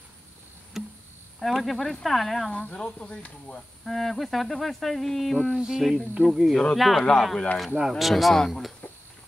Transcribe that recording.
È la guardia forestale, amo? 0862. Questa è la guardia forestale di 62 chi è? 02 è l'Aquila. L'Aquila. Ciao, santo.